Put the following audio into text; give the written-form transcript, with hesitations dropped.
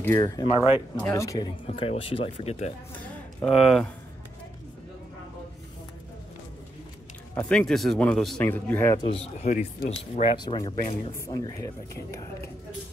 Gear. Am I right? No, I'm just kidding. Okay, well, she's like, forget that. I think this is one of those things that you have those hoodies, those wraps around your band on your hip. I can't, God.